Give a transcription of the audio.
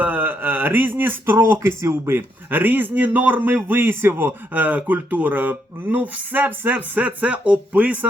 Різні строки сівби, різні норми висіву культур. Ну, все, все, все це описано.